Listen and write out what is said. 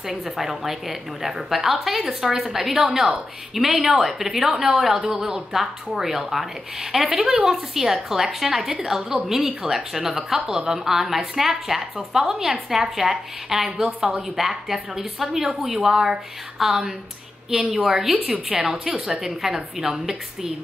Things if I don't like it and whatever. But I'll tell you the story sometime. If you don't know, you may know it, but if you don't know it, I'll do a little doctorial on it. And if anybody wants to see a collection, I did a little mini collection of a couple of them on my Snapchat. So follow me on Snapchat and I will follow you back, definitely. Just let me know who you are in your YouTube channel too, so I can kind of, you know, mix the